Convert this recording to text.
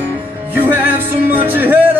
You have so much ahead.